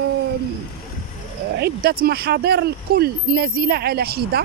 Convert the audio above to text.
عدة محاضر لكل نازلة على حدة.